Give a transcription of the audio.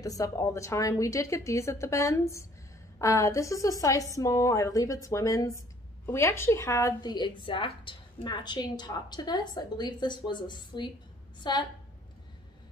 This up all the time. We did get these at the Benz. This is a size small. I believe it's women's. We actually had the exact matching top to this. I believe this was a sleep set.